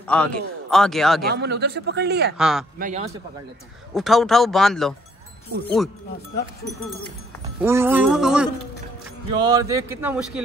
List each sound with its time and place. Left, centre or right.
0.0 s a man's voice: centre
1.2 s a man's voice: right
2.3 s a man's voice: centre
2.8 s a man's voice: right
3.9 s a man's voice: centre
7.6 s a man's voice: centre
9.3 s speech: centre